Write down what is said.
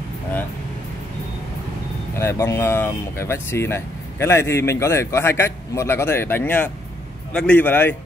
Đấy. Cái này bong một cái vách xi này. Cái này thì mình có thể có hai cách. Một là có thể đánh vecni vào đây.